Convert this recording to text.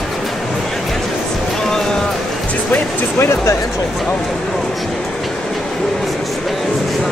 Just wait at the entrance.